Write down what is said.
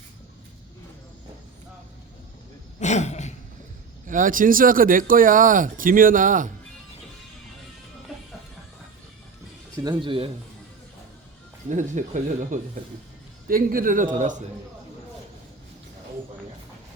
야, 진수야, 그거 내 거야. 김연아. 지난주에 걸려 넘어져가지고 땡그르르 돌았어요.